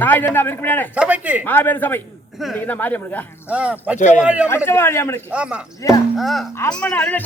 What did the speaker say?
தாய் தந்தா இருக்க சபைக்கு மாபெரும் சபை. இன்னைக்கு என்ன மாரியம்மனுக்கா? பச்சைவாழி அம்மனுக்கு. பச்சைவாழி அம்மனுக்கு. ஆமா. இல்லையா? அம்மன் அருளை.